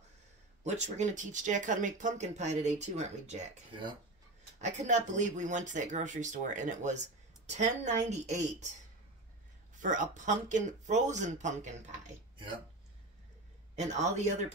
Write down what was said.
Which we're going to teach Jack how to make pumpkin pie today too, aren't we, Jack? Yeah. I could not believe we went to that grocery store and it was $10.98 for a frozen pumpkin pie. Yeah. And all the other